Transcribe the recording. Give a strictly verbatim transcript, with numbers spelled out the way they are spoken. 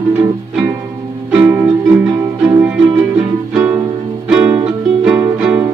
(no speech)